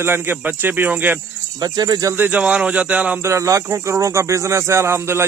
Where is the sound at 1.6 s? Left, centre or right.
Right.